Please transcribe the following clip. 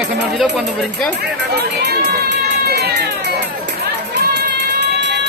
Se me olvidó cuando brinqué.